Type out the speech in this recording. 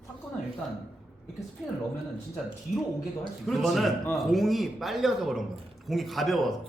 탁구는 일단 이렇게 스핀을 넣으면은 진짜 뒤로 오게도 할 수 있어. 그거는 공이 빨려서 그런 거야. 공이 가벼워서.